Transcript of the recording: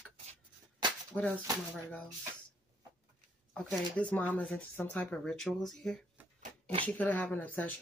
What else for my Virgos? Okay, this mom is into some type of rituals here. And she could have an obsession.